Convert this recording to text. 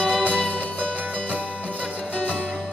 (no speech)